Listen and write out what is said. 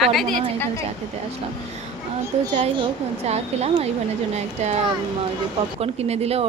মনে হয় এখানে চা খেতে আসলাম। তো যাই হোক, চা খেলাম আর ইভানের জন্য একটা যে পপকর্ন কিনে দিলে।